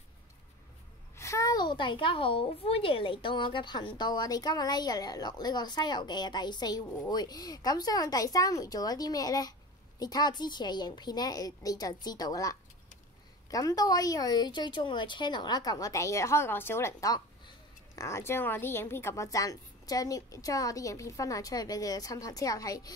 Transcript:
Hello，大家好，歡迎嚟到我嘅頻道。我哋今日咧又嚟錄呢個《西遊記》嘅第四回。咁相信第三回做咗啲咩呢？你睇下之前嘅影片呢，你就知道噶啦。咁都可以去追蹤我嘅 channel 啦，撳個訂閱，開個小鈴鐺，啊，將我啲影片撳個讚，將我啲影片分享出去俾你嘅親朋戚友睇。